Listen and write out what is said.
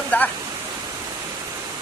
Da.